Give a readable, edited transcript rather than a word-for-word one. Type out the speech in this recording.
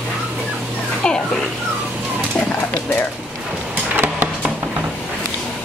Abby, get out of there.